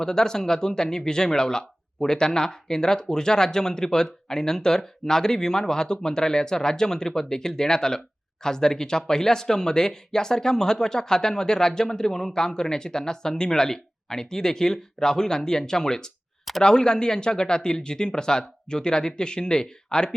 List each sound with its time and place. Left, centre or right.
0.0 s speech: centre